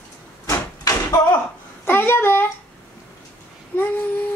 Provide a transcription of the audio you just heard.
ああ、大丈夫？